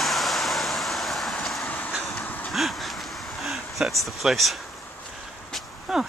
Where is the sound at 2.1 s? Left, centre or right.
Left.